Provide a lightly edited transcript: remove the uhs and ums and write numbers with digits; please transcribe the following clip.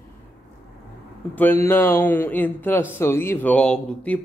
Para não entrar saliva ou algo do tipo.